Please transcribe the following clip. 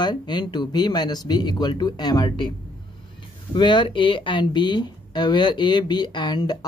Into V minus B equal to MRT, where A, B and